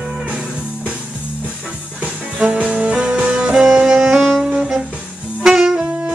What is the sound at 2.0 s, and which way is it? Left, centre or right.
Music, right.